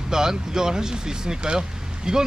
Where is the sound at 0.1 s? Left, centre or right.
Centre.